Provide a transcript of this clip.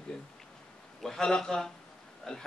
وحلقة.